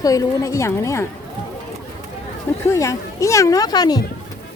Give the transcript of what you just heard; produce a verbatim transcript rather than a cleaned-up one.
เคยรู้นะอีหยังเนี่ย มันคือหยังอีหยังเนาะค่ะนี่